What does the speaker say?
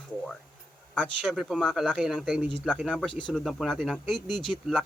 4. At syempre po mga kalaki ng 10-digit lucky numbers, isunod na po natin ang 8-digit lucky